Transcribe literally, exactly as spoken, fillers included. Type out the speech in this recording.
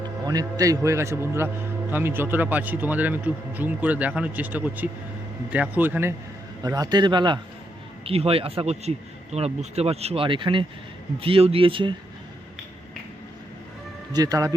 অনেকটাই হয়ে গেছে বন্ধুরা। তো আমি যতটা পারছি তোমাদের আমি একটু জুম করে দেখানোর চেষ্টা করছি। দেখো এখানে রাতের বেলা কি হয়, আশা করছি তোমরা বুঝতে পারছো। আর এখানে দিয়েও দিয়েছে যে তারাপীঠ।